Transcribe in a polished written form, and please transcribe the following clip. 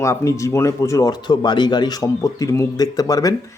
আপনি জীবনে প্রচুর অর্থ, বাড়ি, গাড়ি, সম্পত্তির মুখ দেখতে পারবেন।